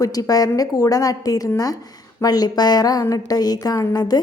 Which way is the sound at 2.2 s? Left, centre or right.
Left.